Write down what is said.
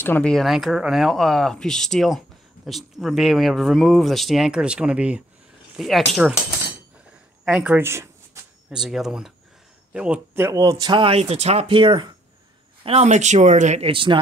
It's going to be an anchor, piece of steel that's being able to remove. That's the anchor. That's going to be the extra anchorage. There's the other one. That will tie at the top here, and I'll make sure that it's not.